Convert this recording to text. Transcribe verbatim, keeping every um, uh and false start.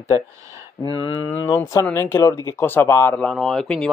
Mm, non sanno neanche loro di che cosa parlano e quindi.